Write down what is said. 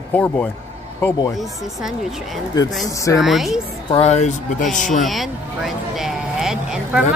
Poor boy. Po' boy. This is sandwich and it's French sandwich, fries, but that's shrimp. And bread and for